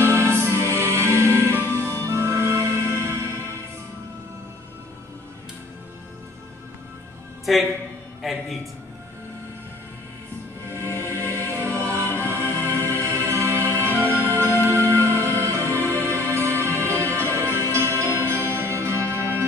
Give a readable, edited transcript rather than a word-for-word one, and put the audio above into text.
Take and eat.